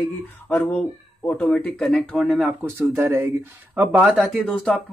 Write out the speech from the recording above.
और वो automatic connect होने में आपको सुविधा रहेगी। अब बात आती है दोस्तों, आपके।